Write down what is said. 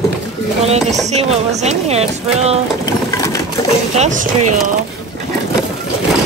Wanted to see what was in here. It's real industrial.